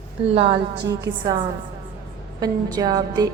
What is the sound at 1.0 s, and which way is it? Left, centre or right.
Speech, centre.